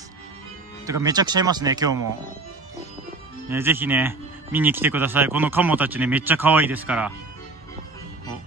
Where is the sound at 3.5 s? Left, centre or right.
Centre.